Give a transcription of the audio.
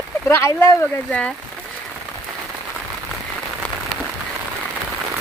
राहिलाय बघायचा.